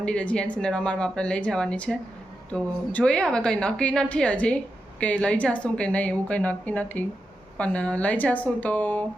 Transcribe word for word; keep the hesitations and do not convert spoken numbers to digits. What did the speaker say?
મંદિરે જીએનસીને રમાડવા આપણે લઈ જવાની છે. તો જોઈએ હવે, કંઈ નક્કી નથી હજી કે લઈ જાશું કે નહીં, એવું કંઈ નક્કી નથી, પણ લઈ જાશું તો.